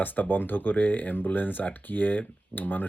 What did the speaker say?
রাস্তা বন্ধ করে অ্যাম্বুলেন্স আটকিয়ে মানুষ।